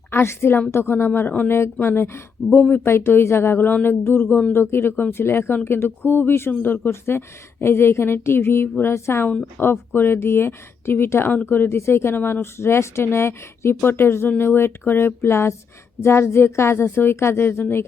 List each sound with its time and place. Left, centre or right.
0.1 s a woman's voice: left
6.9 s speech: left
12.1 s speech: left